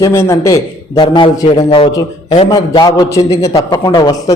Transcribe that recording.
ఏంటంటే ధర్నాలు చేయడం కావచ్చు, మనకు జాబ్ వచ్చింది ఇంకా తప్పకుండా వస్తుంది.